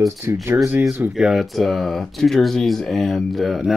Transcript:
Those two jerseys. We've got two jerseys and